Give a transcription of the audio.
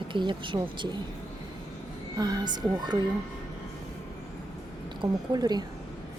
Такий, як в жовтій, з охрою. В такому кольорі.